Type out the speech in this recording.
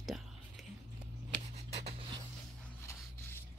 Dog.